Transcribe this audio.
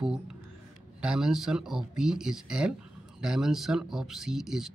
Dimension of B is L, dimension of C is